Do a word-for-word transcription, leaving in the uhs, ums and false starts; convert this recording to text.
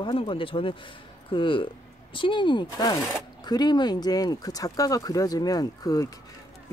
하는 건데, 저는 그 신인이니까 그림을 이제 그 작가가 그려주면 그.